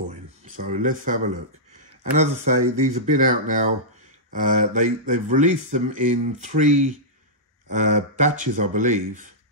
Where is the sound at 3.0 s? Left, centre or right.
Centre.